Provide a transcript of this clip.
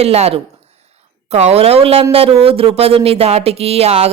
వెళ్ళారు. కౌరవులందరూ ద్రుపదుని ధాటికి.